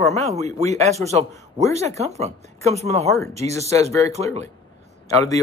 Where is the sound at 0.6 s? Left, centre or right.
Right.